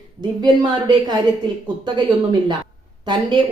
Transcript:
ദിവ്യന്മാരുടെ കാര്യത്തിൽ കുത്തകയൊന്നുമില്ല. തന്റെ